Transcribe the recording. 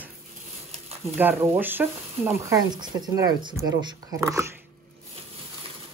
Горошек. Нам Хайнц, кстати, нравится горошек хороший.